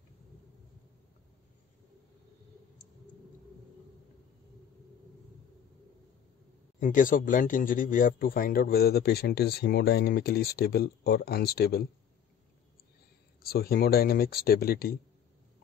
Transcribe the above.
In case of blunt injury, we have to find out whether the patient is hemodynamically stable or unstable. So hemodynamic stability.